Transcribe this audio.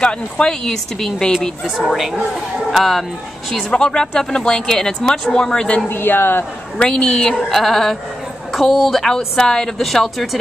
Gotten quite used to being babied this morning. She's all wrapped up in a blanket, and it's much warmer than the rainy, cold outside of the shelter today.